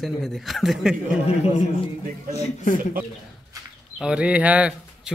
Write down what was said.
भी दिखा दे। और ये है।